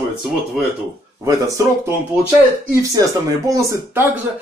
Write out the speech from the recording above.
Вот в этот срок, то он получает и все остальные бонусы также.